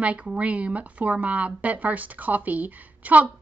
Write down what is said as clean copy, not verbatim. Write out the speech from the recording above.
Make room for my But First Coffee chalk.